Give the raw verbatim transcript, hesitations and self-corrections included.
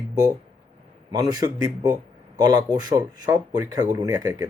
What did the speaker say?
দিব্য, মানসিক দিব্য, কলা কৌশল সব পরীক্ষাগুলো উনি একে একে।